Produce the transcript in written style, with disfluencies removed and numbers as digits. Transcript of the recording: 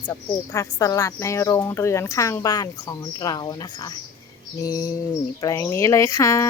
จะปลูกผักสลัดในโรงเรือนข้างบ้านของเรานะคะ นี่แปลงนี้เลยค่ะ